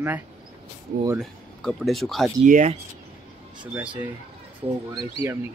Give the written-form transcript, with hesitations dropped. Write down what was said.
मैं और कपड़े सुखा दिए हैं, सुबह से फोग हो रही थी, अब।